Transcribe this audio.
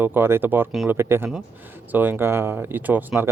Car అయితే పార్కింగ్లో పెట్టేశాను. So ఇంకా ఇది చూస్తున్నారు.